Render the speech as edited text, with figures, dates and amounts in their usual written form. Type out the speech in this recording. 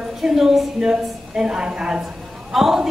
Kindles, Nooks, and iPads. All of